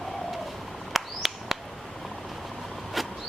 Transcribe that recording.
(no speech)